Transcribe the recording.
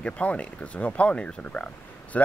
get pollinated because there's no pollinators underground. So